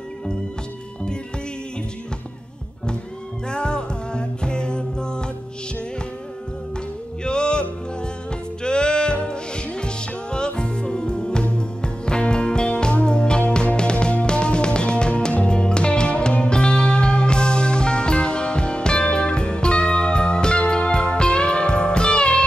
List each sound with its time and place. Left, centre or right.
3.4 s music: left
7.2 s music: left
8.6 s music: left